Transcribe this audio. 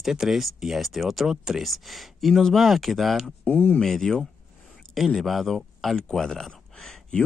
Este 3 y a este otro 3. Y nos va a quedar 1 medio elevado al cuadrado. Y